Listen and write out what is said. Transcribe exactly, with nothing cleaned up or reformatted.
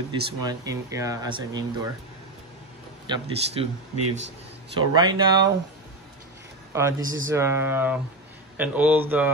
This one in uh, as an indoor. Yep, these two leaves. So right now, uh, this is uh, an old uh,